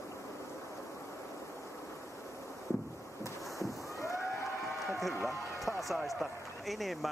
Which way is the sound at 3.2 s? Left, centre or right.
Left.